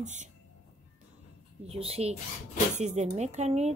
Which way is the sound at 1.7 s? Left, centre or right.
Right.